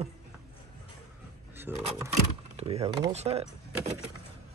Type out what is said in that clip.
So, do we have the whole set?